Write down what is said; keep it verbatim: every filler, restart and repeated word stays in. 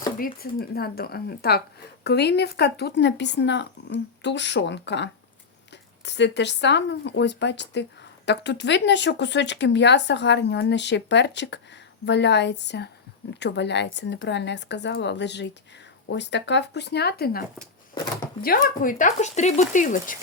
Собі це надо. Так, Климівка, тут написано м, тушонка. Це те ж саме, ось бачите. Так тут видно, що кусочки м'яса гарні, воно ще й перчик валяється. Що валяється, неправильно я сказала, лежить. Ось така вкуснятина. Дякую, також три бутилочки.